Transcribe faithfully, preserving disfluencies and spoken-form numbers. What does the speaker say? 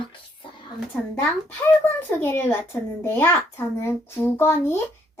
이렇게 있어요. 영천당 팔 권 소개를 마쳤는데요. 저는 구 권이